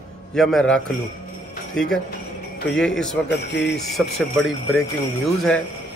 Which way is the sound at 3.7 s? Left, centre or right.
Centre.